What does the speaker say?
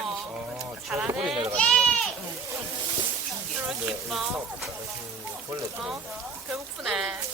아, 잘하네. 뿌리 내려가지고. 이렇게 예뻐. 벌레 어? 배고프네.